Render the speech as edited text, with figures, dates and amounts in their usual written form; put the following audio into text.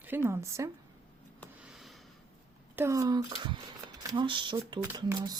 Фінанси. Так, а що тут у нас?